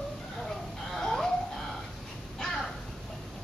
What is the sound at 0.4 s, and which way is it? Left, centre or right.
Dog, centre.